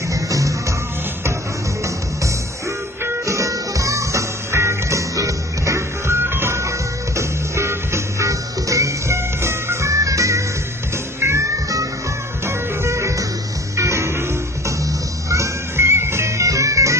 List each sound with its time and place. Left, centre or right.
0.1 s music: right
3.3 s music: right
6.1 s music: right
7.2 s music: right
11.1 s music: right
12.4 s music: right
15.2 s music: right